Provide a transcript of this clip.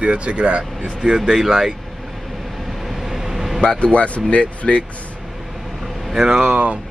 Still, check it out. It's still daylight. About to watch some Netflix. And